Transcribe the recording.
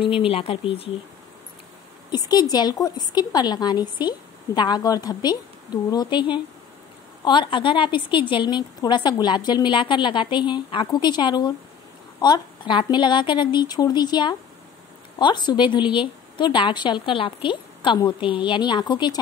में मिलाकर पीजिए। इसके जेल को स्किन पर लगाने से दाग और धब्बे दूर होते हैं। और अगर आप इसके जेल में थोड़ा सा गुलाब जल मिलाकर लगाते हैं आंखों के चारों ओर और रात में लगाकर छोड़ दीजिए आप और सुबह धुलिए तो डार्क सर्कल आपके कम होते हैं, यानी आंखों के।